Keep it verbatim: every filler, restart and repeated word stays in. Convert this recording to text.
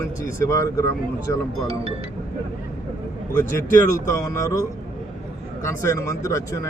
నుంచి శివారు గ్రామం ముత్యాలంపాలెంలో ఒక జెట్టి అడుగుతా ఉన్నారు. కన్సైన మంత్రి అచ్చెన్నాయుడు.